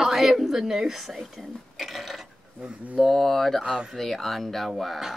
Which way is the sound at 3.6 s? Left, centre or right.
Centre.